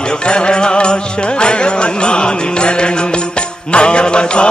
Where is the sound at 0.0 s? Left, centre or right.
Left.